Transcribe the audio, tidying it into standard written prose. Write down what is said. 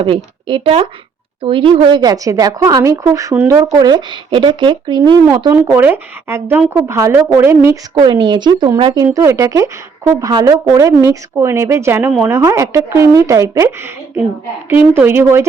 এটা তৈরি হয়ে গেছে। দেখো, আমি খুব সুন্দর করে এটাকে ক্রিমির মতন করে একদম খুব ভালো করে মিক্স করে নিয়েছি। তোমরা কিন্তু এটাকে খুব ভালো করে মিক্স করে নেবে, যেন মনে হয় একটা ক্রিমি টাইপের ক্রিম তৈরি হয়ে যায়।